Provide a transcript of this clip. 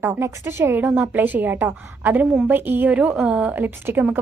Next shade ഒന്ന് apply ചെയ്യാം കേട്ടോ. അതിന് മുമ്പ് ഈ ഒരു ലിപ്സ്റ്റിക്ക് നമുക്ക്